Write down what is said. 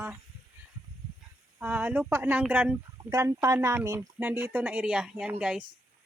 Lupa ng grandpa namin nandito na area. Yan, guys.